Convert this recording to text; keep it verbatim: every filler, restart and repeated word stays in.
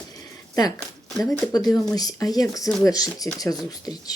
Так, давайте подивимось, а як завершиться ця зустріч.